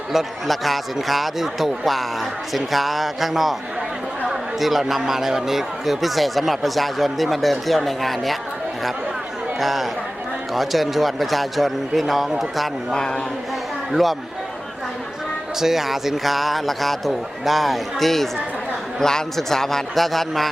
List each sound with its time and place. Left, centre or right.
0.1 s a man's voice: centre
9.6 s a man's voice: centre
12.9 s a man's voice: centre
13.9 s a man's voice: centre
15.6 s a man's voice: centre